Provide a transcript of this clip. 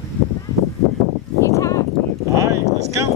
You talk. All right, let's go.